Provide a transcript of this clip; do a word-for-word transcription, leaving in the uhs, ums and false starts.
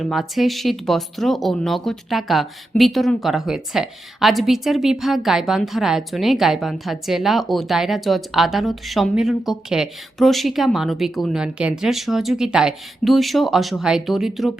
মাঝে শীতবস্ত্র ও নগদ টাকা বিতরণ করা হয়েছে। আজ বিচার বিভাগ গাইবান্ধার আয়োজনে গাইবান্ধা জেলা ও দায়রা জজ আদালত সম্মেলন কক্ষে প্রশিকা মানবিক উন্নয়ন কেন্দ্রের সহযোগিতায় দুইশো অসহায় দরিদ্র।